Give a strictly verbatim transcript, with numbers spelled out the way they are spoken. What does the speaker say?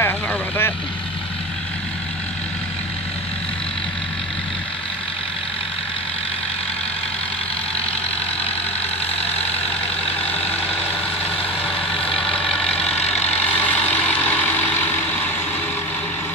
Yeah, sorry about that.